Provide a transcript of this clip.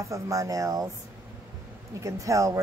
Of my nails, you can tell where